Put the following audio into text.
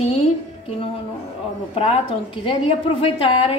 Aqui no prato, onde quiser, e aproveitarem.